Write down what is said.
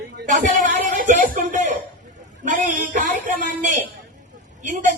దశల వారీగా చేసుకుంటూ మరి ఈ కార్యక్రమాన్ని ఇంత.